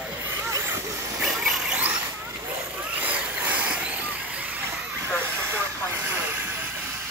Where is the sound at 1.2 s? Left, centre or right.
Centre.